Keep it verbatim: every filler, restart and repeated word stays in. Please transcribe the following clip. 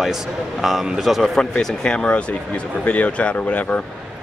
Um, there's also a front-facing camera, so you can use it for video chat or whatever.